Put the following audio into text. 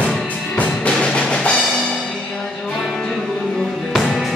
(no speech)